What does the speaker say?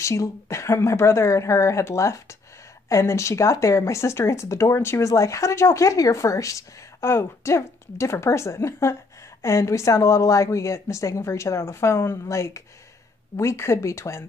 My brother and her had left, and then she got there, and my sister answered the door, and she was like, how did y'all get here first? Oh, different person. And we sound a lot alike. We get mistaken for each other on the phone. Like, we could be twins.